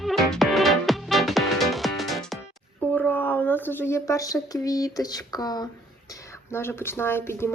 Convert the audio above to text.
Ура! У нас вже є перша квіточка. Вона вже починає піднімати.